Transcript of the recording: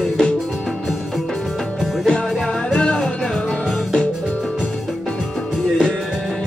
لا لا لا لا.